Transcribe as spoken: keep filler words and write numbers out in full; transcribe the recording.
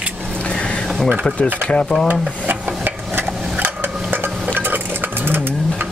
I'm going to put this cap on. And